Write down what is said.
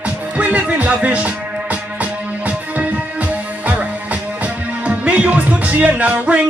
We live in lavish. Alright. Me used to chain and ring.